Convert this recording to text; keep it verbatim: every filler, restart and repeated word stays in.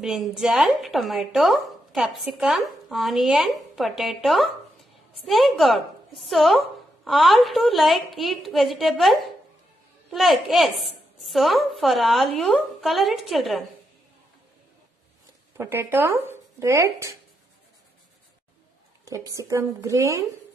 Brinjal, tomato, capsicum, onion, potato, snake gourd. So all to like eat vegetable? Like yes. So for all you color it children. Potato red, capsicum green.